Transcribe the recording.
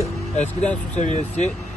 Eskiden su seviyesi